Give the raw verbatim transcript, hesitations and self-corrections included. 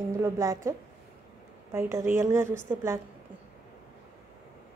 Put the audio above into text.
ఇందులో బ్లాక్, బయట రియల్గా చూస్తే బ్లాక్.